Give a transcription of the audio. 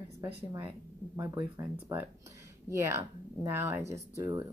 Especially my boyfriends. But yeah, now I just do.